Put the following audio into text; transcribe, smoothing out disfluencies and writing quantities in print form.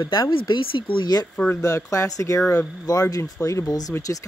But that was basically it for the classic era of large inflatables, which is